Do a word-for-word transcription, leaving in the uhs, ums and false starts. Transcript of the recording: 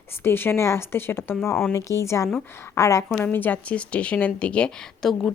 স্টেশনে আসতে, সেটা তোমরা অনেকেই জানো। আর এখন আমি যাচ্ছি স্টেশনের দিকে। তো।